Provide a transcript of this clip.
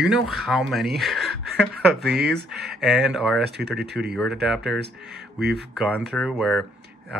You know how many of these and RS-232 to UART adapters we've gone through where